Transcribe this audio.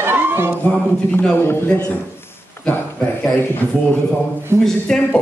Van waar moeten die nou op letten? Nou, wij kijken bijvoorbeeld van, hoe is het tempo?